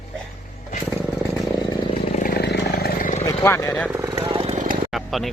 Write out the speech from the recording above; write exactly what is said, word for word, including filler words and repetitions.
ไม่กว้านเนี่ยเนี่ย ครับตอนนี้